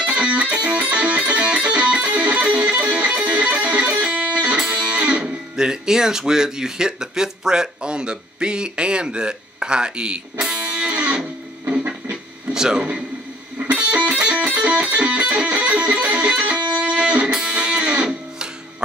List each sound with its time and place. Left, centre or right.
0.0 s music: right
5.6 s speech: centre
10.4 s music: centre
11.8 s a sound: right
12.5 s a man's voice: centre
13.6 s music: right